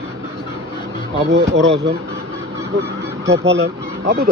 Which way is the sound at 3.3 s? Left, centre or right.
Right.